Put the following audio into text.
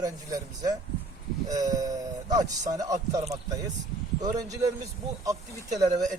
Öğrencilerimize naçizane aktarmaktayız. Öğrencilerimiz bu aktivitelere ve